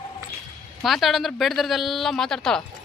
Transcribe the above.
ಮಾತಾಡಂದ್ರೆ ಬೇಡದ್ರದೆಲ್ಲ ಮಾತಾಡ್ತಾಳ.